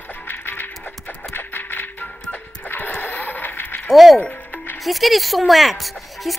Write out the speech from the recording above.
Oh, he's getting so mad. He's